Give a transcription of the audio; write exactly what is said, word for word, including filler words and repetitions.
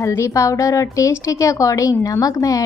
हल्दी पाउडर और टेस्ट के अकॉर्डिंग नमक मैं।